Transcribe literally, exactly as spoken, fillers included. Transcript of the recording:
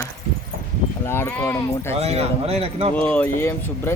అలా ఆడుకోవడము, టచ్ చేయడం. ఓ ఏం శుభ్రం.